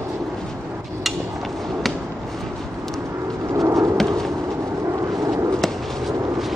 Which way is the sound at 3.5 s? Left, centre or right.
Right.